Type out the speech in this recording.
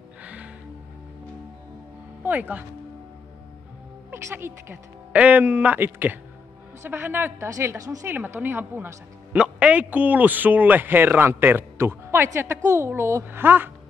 Poika, miksi sä itket? En mä itke. No se vähän näyttää siltä, sun silmät on ihan punaiset. No ei kuulu sulle, herran Terttu. Paitsi että kuuluu. Häh?